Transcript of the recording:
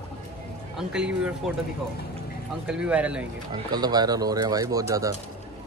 Uncle की भी photo दिखाओ, अंकल भी वायरल होंगे। अंकल तो वायरल हो रहे हैं भाई बहुत ज़्यादा।